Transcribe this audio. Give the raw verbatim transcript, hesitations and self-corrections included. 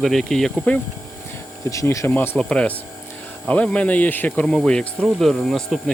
Який я купив, точніше, маслопрес. Але в мене є ще кормовий екструдер. В наступних